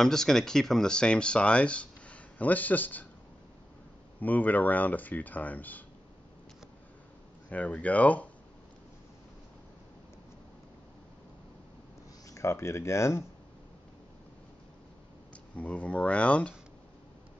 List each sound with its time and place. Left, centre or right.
0.0 s speech: centre; by 3.1 s left
4.2 s speech: left
7.4 s speech: centre
12.3 s speech: left
15.5 s speech: centre